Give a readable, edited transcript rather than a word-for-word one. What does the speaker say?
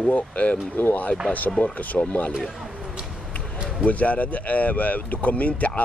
Muxuu ahay baasaboorka Soomaaliya, wasaaradda dukumiinti.